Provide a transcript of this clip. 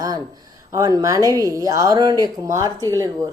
அவன் மனைவி ஆரோனுடைய குமாரத்திகளில்.